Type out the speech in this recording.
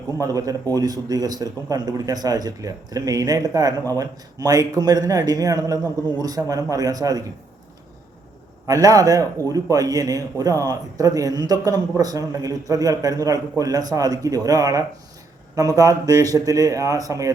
അതുപോലെ തന്നെ പോലീസ് ഉദ്യോഗസ്ഥർക്കും കണ്ടുപിടിക്കാൻ സാധിച്ചിട്ടില്ല. ഇതിന് മെയിനായിട്ടുള്ള കാരണം അവൻ മയക്കുമരുന്നിന് അടിമയാണെന്നുള്ളത് നമുക്ക് 100% അറിയാൻ സാധിക്കും. അല്ലാതെ ഒരു പയ്യന് ഇത്ര എന്തൊക്കെ നമുക്ക് പ്രശ്നമുണ്ടെങ്കിലും ഇത്രയധികം ആൾക്കാരൊന്നും ഒരാൾക്ക് കൊല്ലാൻ സാധിക്കില്ല. ഒരാളെ നമുക്ക് ആ ദേഷ്യത്തിൽ ആ സമയത്ത്.